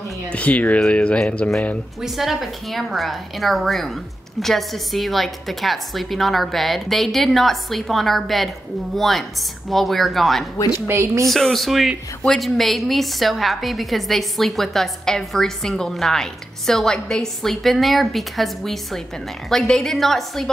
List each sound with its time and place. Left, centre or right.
0.3 s speech: centre
2.0 s a woman's voice: centre
10.9 s speech: right
11.2 s a woman's voice: centre